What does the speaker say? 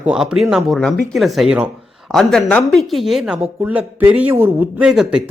அப்படின்னு நம்ம ஒரு நம்பிக்கையில் செய்கிறோம். அந்த நம்பிக்கையே நமக்குள்ள பெரிய ஒரு உத்வேகத்தை.